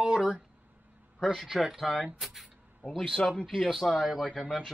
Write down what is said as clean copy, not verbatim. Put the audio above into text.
Motor, pressure check time, only 7 psi like I mentioned.